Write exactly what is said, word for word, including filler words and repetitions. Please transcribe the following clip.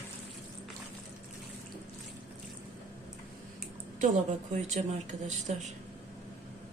Dolaba koyacağım arkadaşlar.